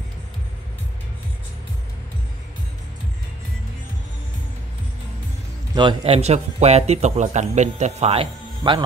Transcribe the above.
Rồi em sẽ qua tiếp tục là cạnh bên tay phải. Bác.